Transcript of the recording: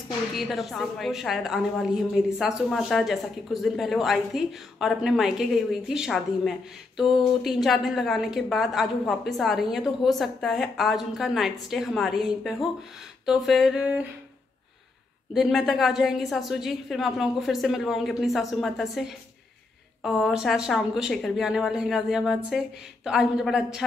School की तरफ से को शायद आने वाली है मेरी सासू माता, जैसा कि कुछ दिन पहले वो आई थी और अपने मायके गई हुई थी शादी में, तो 3-4 दिन लगाने के बाद आज वो वापस आ रही हैं। तो हो सकता है आज उनका नाइट स्टे हमारे यहीं पे हो, तो फिर दिन में तक आ जाएंगी सासू जी। फिर मैं आप लोगों को फिर से मिलवाऊंगी अपनी सासू माता से। और शायद शाम को शेखर भी आने वाले हैं गाज़ियाबाद से। तो आज मुझे बड़ा अच्छा।